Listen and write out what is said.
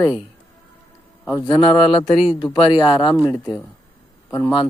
आहे. अहो, जनावराला तरी दुपारी आराम मिळते, पण.